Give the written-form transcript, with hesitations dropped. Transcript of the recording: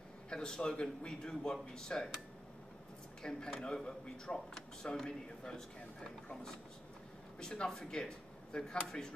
Had a slogan, "We do what we say." Campaign over, we dropped so many of those campaign promises. We should not forget the country's